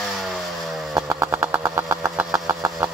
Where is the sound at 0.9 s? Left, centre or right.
Right.